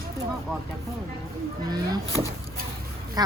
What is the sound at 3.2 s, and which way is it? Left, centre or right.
Speech, centre.